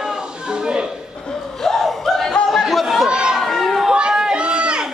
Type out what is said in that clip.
What the?